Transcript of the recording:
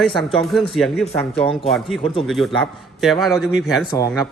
ให้สั่งจองเครื่องเสียงรีบสั่งจองก่อนที่ขนส่งจะหยุดรับ แต่ว่าเราจะมีแผน2นะครับ